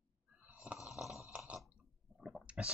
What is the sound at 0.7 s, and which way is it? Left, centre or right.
Snoring, centre.